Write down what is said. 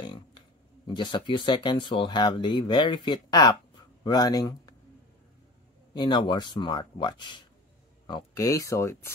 In just a few seconds, we'll have the VeryFit app running in our smartwatch. Okay, so it's